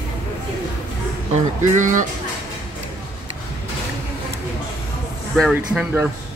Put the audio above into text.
I'm eating it. Very tender.